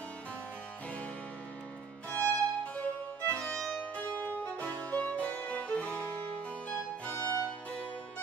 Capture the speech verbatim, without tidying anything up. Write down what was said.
(no speech)